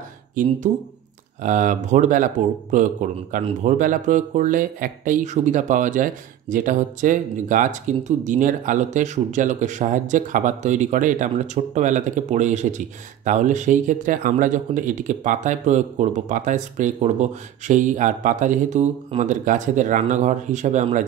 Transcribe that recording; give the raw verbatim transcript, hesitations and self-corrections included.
কিন্তু ভোরবেলা প্রয়োগ করুন, কারণ ভোরবেলা প্রয়োগ করলে একটাই সুবিধা পাওয়া যায়, যেটা হচ্ছে গাছ কিন্তু দিনের আলোতে সূর্যালোকের সাহায্যে খাবার তৈরি করে। এটা আমরা ছোট্টবেলা থেকে পড়ে এসেছি। তাহলে সেই ক্ষেত্রে আমরা যখন এটিকে পাতায় প্রয়োগ করব, পাতায় স্প্রে করব, সেই আর পাতা যেহেতু আমাদের গাছেদের রান্নাঘর হিসাবে আমরা।